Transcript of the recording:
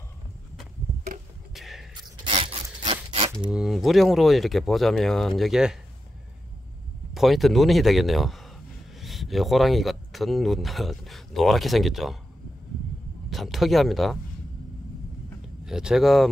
무령으로 이렇게 보자면 여기에 포인트 눈이 되겠네요. 예, 호랑이 같은 눈, 노랗게 생겼죠. 참 특이합니다. 예, 제가.